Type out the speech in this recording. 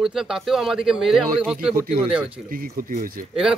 করেছিলাম, তাতেও আমাদেরকে মেরে আমাদের হসপিটালে ভর্তি করে দেওয়া হয়েছিল। কি কি ক্ষতি হয়েছে? এখানে?